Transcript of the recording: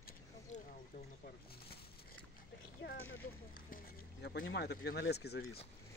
Кого? А, у тебя он на пару. Так я на дохлом. Я понимаю, так я на леске завис.